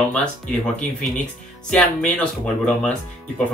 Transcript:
Bromas y de Joaquín Phoenix sean menos como el Bromas y por favor.